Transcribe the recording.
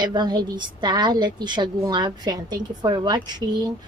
Evangelista, Leticia Gungab. Thank you for watching.